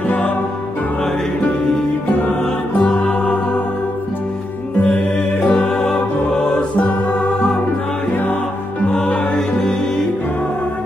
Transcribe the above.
Heilige Nacht. Näher Hosanna, ja, heilige.